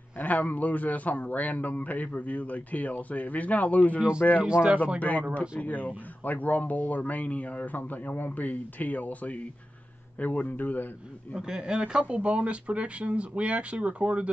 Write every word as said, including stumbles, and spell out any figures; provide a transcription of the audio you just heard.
And have him lose it at some random pay-per-view like T L C. If he's gonna lose it, it'll be at one of the big, you know, like Rumble or Mania or something. It won't be T L C. They wouldn't do that. You know. Okay, and a couple bonus predictions. We actually recorded